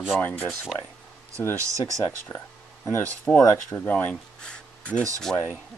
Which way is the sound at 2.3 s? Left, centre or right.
Left.